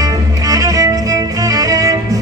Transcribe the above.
(no speech)